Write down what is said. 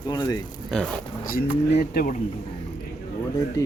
പോണതേ ജിന്നേറ്റ ഇവിടെ ഉണ്ട്. ഓലായിട്ട്.